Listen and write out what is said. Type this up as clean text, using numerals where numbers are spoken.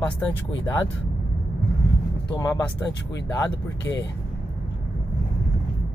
Bastante cuidado. Tomar bastante cuidado, porque